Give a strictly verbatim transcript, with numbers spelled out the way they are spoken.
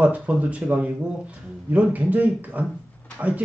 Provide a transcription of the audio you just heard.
스마트폰도 최강이고 이런 굉장히 안- 아이티.